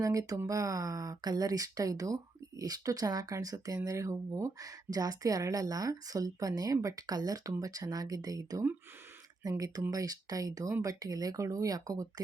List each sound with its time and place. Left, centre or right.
0.0 s speech: right